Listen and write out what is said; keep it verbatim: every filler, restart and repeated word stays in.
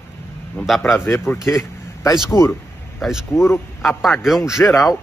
Não dá pra ver porque tá escuro. Tá escuro, apagão geral.